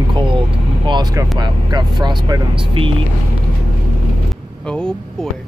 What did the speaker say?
Cold. The boss got frostbite on his feet. Oh boy.